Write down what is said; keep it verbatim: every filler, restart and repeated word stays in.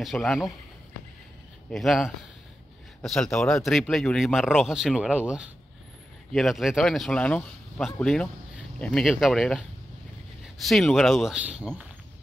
Venezolano es la, la saltadora de triple Yulimar Rojas, sin lugar a dudas. Y el atleta venezolano masculino es Miguel Cabrera, sin lugar a dudas, ¿no?